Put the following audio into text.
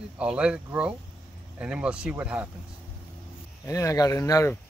I'll let it grow, and then we'll see what happens. And then I got another